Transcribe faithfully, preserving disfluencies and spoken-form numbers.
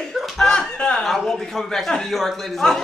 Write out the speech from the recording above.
I, I won't be coming back to New York, ladies and